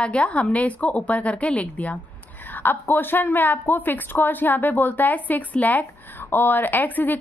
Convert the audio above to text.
आ गया, हमने इसको ऊपर करके लिख दिया। अब क्वेश्चन में आपको फिक्स्ड कॉस्ट यहाँ पे बोलता है 6 लाख और x is